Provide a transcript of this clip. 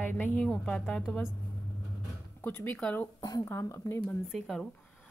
नहीं हो पाता है, तो बस कुछ भी करो, काम अपने मन से करो।